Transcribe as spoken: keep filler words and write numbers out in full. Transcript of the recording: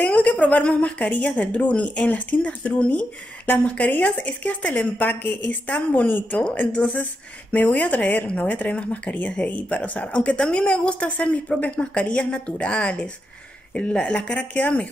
Tengo que probar más mascarillas del Druni. En las tiendas Druni, las mascarillas, es que hasta el empaque es tan bonito. Entonces me voy a traer, me voy a traer más mascarillas de ahí para usar. Aunque también me gusta hacer mis propias mascarillas naturales. La, la cara queda mejor.